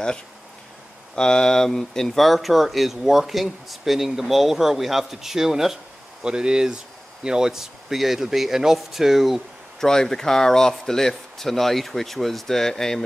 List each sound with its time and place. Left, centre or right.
1.1 s speech: centre
2.2 s speech: centre
6.2 s speech: right; by 9.4 s centre
9.8 s speech: centre